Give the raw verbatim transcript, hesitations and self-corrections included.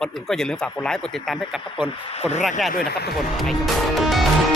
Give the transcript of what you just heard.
ก่อนอื่นก็อย่าลืมฝากกดไลค์กดติดตามให้กับทุกคนคนรากหญ้าด้วยนะครับทุกคนไปกัน